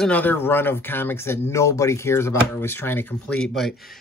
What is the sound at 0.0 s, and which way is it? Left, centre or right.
Speech, centre.